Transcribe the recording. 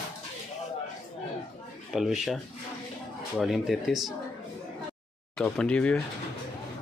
पलविशा volume 33 का open review है।